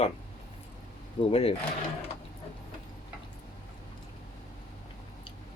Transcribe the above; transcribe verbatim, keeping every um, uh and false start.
ก่อน ดูไม่ถึง